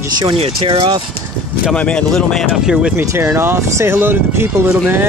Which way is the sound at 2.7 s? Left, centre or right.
Centre.